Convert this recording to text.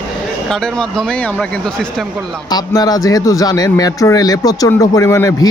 কার্ডের মাধ্যমেই আমরা কিন্তু সিস্টেম করলাম। আপনারা যেহেতু জানেন মেট্রো রেলে প্রচণ্ড পরিমাণে ভিড়।